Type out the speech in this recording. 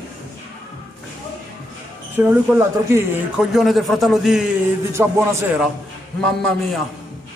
Sono lui quell'altro, chi? Il coglione del fratello di Già Buonasera. Mamma mia.